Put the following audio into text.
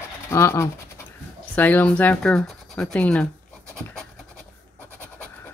Uh-uh. Salem's after Athena.